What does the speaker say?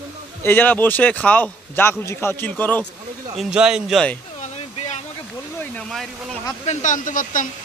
এই জায়গায় বসে খাও, যা খুশি খাও, চিল করো, এনজয় এনজয়। আমাকে বললোই না, মায়েরই বললাম হাফ প্যান্টটা আনতে পারতাম।